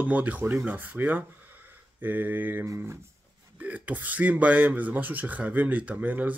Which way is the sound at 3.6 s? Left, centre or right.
Centre.